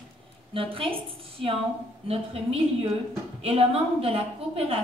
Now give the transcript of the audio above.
Notre institution, notre milieu et le monde de la coopération.